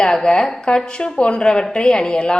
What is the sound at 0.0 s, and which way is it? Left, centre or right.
A woman's voice, centre.